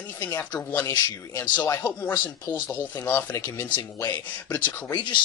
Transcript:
Anything after one issue, and so I hope Morrison pulls the whole thing off in a convincing way. But it's a courageous